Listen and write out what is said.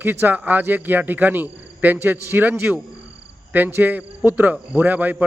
आज एक या ठिकाणी त्यांचे चिरंजीव, त्यांचे पुत्र भुऱ्याभाई.